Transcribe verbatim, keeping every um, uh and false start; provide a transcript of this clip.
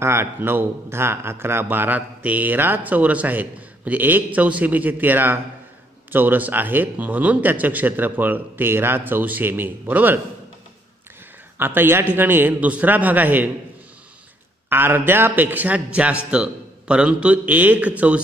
आठ, नऊ, दहा, अकरा, बारा, तेरा चौरस आहेत. म्हणजे एक चौसेमीचे तेरा चौरस आहेत, म्हणून त्याचं क्षेत्रफळ तेरा चौसेमी, बरोबर. आता या ठिकाणी दुसरा भाग आहे अर्ध्यापेक्षा जास्त परंतु एक चौ.